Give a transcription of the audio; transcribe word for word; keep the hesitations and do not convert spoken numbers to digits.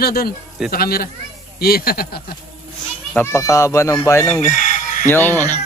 Ano doon? Sa camera. Yeah. Napakahaba ng bahay ng yung Ayun, ano?